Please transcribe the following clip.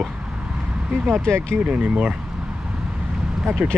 He's not that cute anymore. After